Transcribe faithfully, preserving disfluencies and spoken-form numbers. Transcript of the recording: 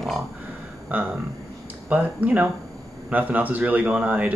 Law. Um, but, you know, nothing else is really going on. I